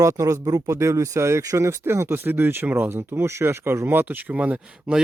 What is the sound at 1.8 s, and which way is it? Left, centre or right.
Speech, right.